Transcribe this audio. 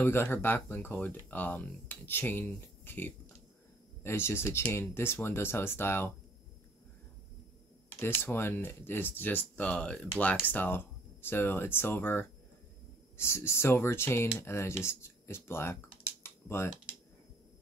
We got her backbling code, chain cape. It's just a chain. This one does have a style. This one is just the black style. So it's silver chain, and then it just is black. But